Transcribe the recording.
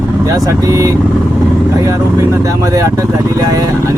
त्यासाठी काही आरोपींना त्यामध्ये अटक झालेली आहे आणि.